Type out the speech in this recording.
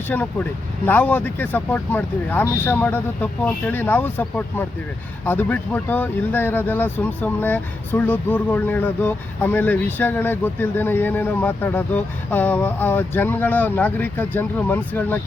ಕೊಡಿ, ನಾವು ಅದಕ್ಕೆ ಸಪೋರ್ಟ್ ಮಾಡ್ತೀವಿ. ಆಮಿಷ ಮಾಡೋದು ತಪ್ಪು ಅಂತೇಳಿ ನಾವು ಸಪೋರ್ಟ್ ಮಾಡ್ತೀವಿ. ಅದು ಬಿಟ್ಬಿಟ್ಟು ಇಲ್ಲದೆ ಇರೋದೆಲ್ಲ ಸುಮ್ಮನೆ ಸುಳ್ಳು ದೂರುಗಳ್ನ ಹೇಳೋದು, ಆಮೇಲೆ ವಿಷಯಗಳೇ ಗೊತ್ತಿಲ್ಲದೇನೆ ಏನೇನೋ ಮಾತಾಡೋದು, ಜನಗಳ ನಾಗರಿಕ ಜನರ ಮನಸ್ಸುಗಳನ್ನ.